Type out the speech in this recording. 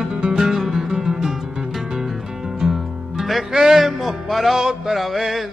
Dejemos para otra vez.